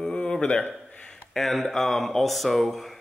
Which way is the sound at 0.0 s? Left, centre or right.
Centre.